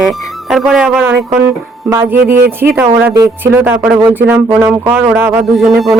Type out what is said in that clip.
তারপরে আবার অনেকক্ষণ বাজিয়ে দিয়েছি, তা ওরা দেখছিল। তারপরে বলছিলাম প্রণাম কর, ওরা আবার দুজনে প্রণাম।